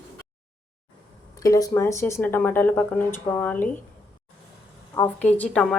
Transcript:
ఇలా స్మాష్ చేసిన టమాటాలు పక్కన ఉంచుకోవాలి. హాఫ్ కేజీ టమాటా.